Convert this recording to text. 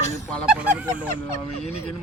பல பலன்னு கொண்டு வந்து. இன்னைக்கு.